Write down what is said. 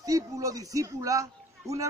Discípulo, discípula, una.